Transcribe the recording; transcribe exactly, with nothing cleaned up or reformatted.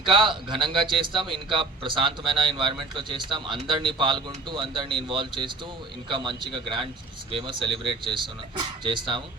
ఇంకా ఘనంగా చేస్తాం, ఇంకా ప్రశాంతమైన ఎన్వైర్న్మెంట్లో చేస్తాం. అందరినీ పాల్గొంటూ, అందరినీ ఇన్వాల్వ్ చేస్తూ, ఇంకా మంచిగా గ్రాండ్ వేలో సెలబ్రేట్ చేస్తున్నా చేస్తాము.